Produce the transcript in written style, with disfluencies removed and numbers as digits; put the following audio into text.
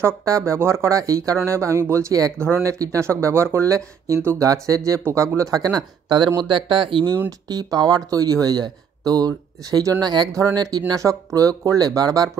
কীটনাশকটা ব্যবহার করা এই কারণে আমি বলছি, এক ধরনের কীটনাশক ব্যবহার করলে কিন্তু গাছের যে পোকাগুলো থাকে না, তাদের মধ্যে একটা ইমিউনিটি পাওয়ার তৈরি হয়ে যায়। তো সেই জন্য এক ধরনের কীটনাশক প্রয়োগ করলে বারবার।